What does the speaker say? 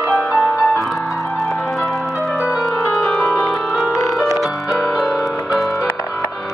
(no speech)